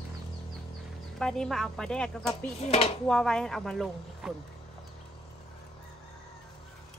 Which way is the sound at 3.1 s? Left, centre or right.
Centre.